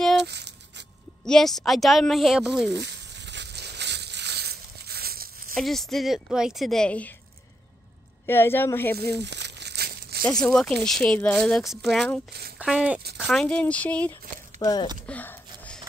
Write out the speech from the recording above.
There. Yes, I dyed my hair blue. I just did it like today. Yeah, I dyed my hair blue. Doesn't work in the shade though. It looks brown, kinda in shade, but.